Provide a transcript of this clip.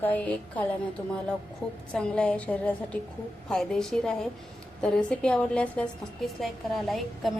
एक खाल्ल्याने तुम्हाला खूप चांगलं आहे, शरीरासाठी खूप फायदेशीर आहे. तर रेसिपी आवडली असल्यास नक्कीच लाईक करा, लाईक, कमेंट.